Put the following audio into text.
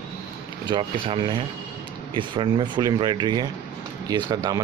जो आपके सामने है। इस फ्रंट में फुल एम्ब्रॉयडरी है। ये इसका दामन।